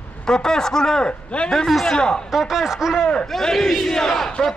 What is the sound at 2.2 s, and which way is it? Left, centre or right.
Speech, centre.